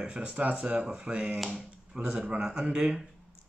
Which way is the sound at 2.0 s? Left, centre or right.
Right.